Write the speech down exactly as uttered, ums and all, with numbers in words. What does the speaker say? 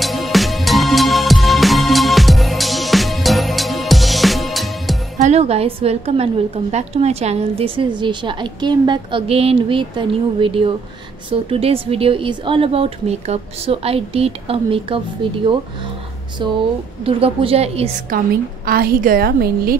Hello guys, welcome and welcome back to my channel. This is Jisha. I came back again with a new video. So today's video is all about makeup. So I did a makeup video. So Durga Puja is coming, aa hi gaya mainly.